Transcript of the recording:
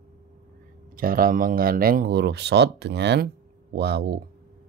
Cara menggandeng huruf shad dengan wawu.